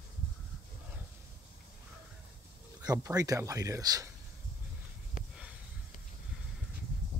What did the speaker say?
Look how bright that light is.